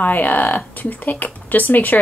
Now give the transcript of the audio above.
My toothpick, just to make sure